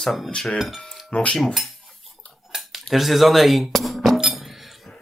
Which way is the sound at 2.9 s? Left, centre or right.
Centre.